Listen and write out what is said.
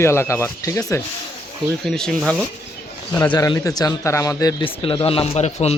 আলা কাভার, ঠিক আছে, খুবই ফিনিশিং ভালো। আপনারা যারা নিতে চান তারা আমাদের ডিসপ্লে দেওয়ার নাম্বারে ফোন।